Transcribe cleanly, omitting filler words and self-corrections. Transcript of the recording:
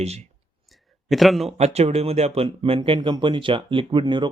मित्रांनो, आजच्या व्हिडिओमध्ये आपण मॅनकाइंड कंपनीच्या लिक्विड न्यूरो.